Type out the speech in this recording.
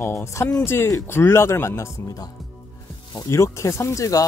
삼지 군락을 만났습니다. 이렇게 삼지가